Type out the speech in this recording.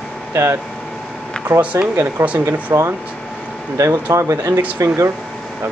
That crossing and crossing in front, and I will try with the index finger.